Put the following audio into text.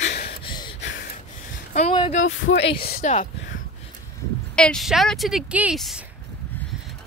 I'm gonna go for a stop. And shout out to the geese.